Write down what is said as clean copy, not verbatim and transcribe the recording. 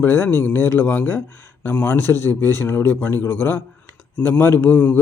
தான். நீங்கள் நேரில் வாங்க, நம்ம அனுசரித்து பேசி நல்லபடியாக பண்ணி கொடுக்குறோம். இந்த மாதிரி பூமி.